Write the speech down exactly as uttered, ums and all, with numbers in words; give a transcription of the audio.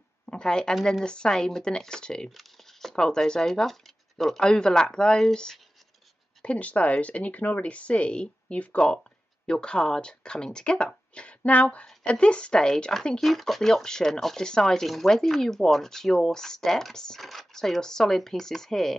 Okay, and then the same with the next two. Fold those over, you'll overlap those, pinch those, and you can already see you've got your card coming together. Now, at this stage, I think you've got the option of deciding whether you want your steps, so your solid pieces here,